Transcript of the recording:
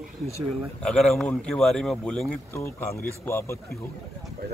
अगर हम उनके बारे में बोलेंगे तो कांग्रेस को आपत्ति होगी।